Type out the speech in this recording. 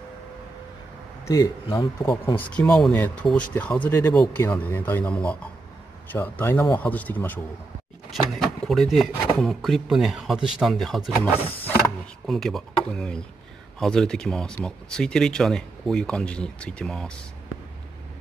で、なんとかこの隙間をね、通して外れれば OK なんでね、ダイナモが。じゃあ、ダイナモを外していきましょう。じゃあね、これで、このクリップね、外したんで外れます。引っこ抜けば、このように外れてきます。まあ、ついてる位置はね、こういう感じについてます。